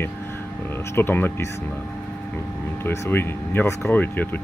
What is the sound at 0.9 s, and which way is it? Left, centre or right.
Speech, left.